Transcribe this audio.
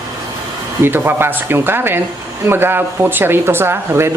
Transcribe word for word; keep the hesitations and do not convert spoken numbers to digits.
Dito papasok yung current. Mag-output siya rito sa red.